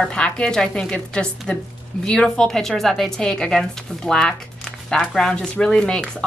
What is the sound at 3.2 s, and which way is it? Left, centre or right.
A woman's voice, centre.